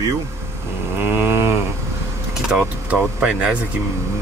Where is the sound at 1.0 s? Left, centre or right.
Right.